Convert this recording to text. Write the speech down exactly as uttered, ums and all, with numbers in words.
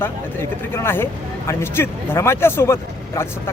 याचं एकत्रीकरण आहे आणि निश्चित धर्माच्या सोबत राजसत्ता.